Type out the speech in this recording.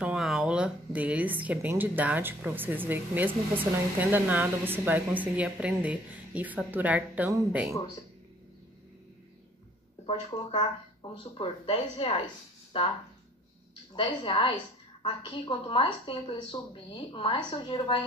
A aula deles, que é bem didático, para vocês verem que mesmo que você não entenda nada, você vai conseguir aprender e faturar também. Você pode colocar, vamos supor, R$ 10, tá? R$ 10, aqui quanto mais tempo ele subir, mais seu dinheiro vai.